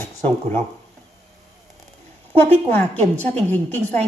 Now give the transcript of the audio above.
Sông Cửu Long. Qua kết quả kiểm tra tình hình kinh doanh.